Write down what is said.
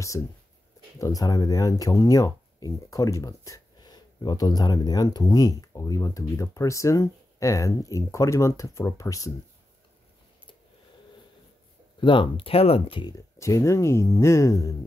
Person. 어떤 사람에 대한 격려, encouragement. 그리고 어떤 사람에 대한 동의, agreement with a person and encouragement for a person. 그 다음 talented, 재능이 있는.